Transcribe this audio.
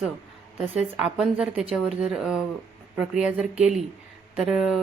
तसेच आपण जर त्याच्यावर जर प्रक्रिया जर केली तर.